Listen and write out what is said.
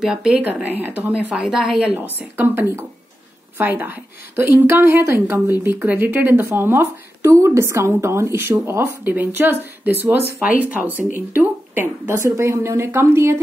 रुपया पे कर रहे हैं तो हमें फायदा है या लॉस है? कंपनी को फायदा है। तो इनकम है तो income will be credited in the form of to discount on issue of debentures. This was 5,000 into 10। 10 रुपए हमने उन्हें कम दिए थे।